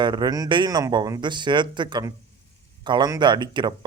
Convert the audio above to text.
ரெண்டையும் நம்ம வந்து சேர்த்து கலந்து அடிக்கிறப்ப.